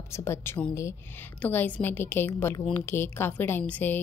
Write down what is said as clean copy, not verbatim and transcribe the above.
सब अच्छे होंगे। तो गाइस मैं लेके आई हूँ बलून केक। काफ़ी टाइम से।